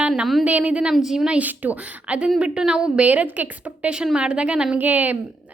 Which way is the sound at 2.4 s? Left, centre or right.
Centre.